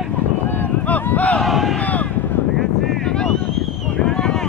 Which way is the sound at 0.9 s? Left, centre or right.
Left.